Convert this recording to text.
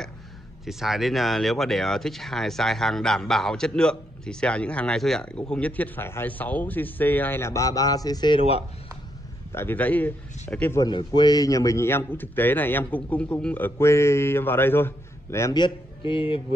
Thì xài nên là nếu mà để thích xài hàng đảm bảo chất lượng thì xài những hàng này thôi ạ, cũng không nhất thiết phải 26cc hay là 33cc đâu ạ. Tại vì đấy cái vườn ở quê nhà mình em cũng thực tế này, em cũng ở quê em vào đây thôi là em biết cái.